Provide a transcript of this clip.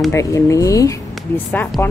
Lantai ini bisa.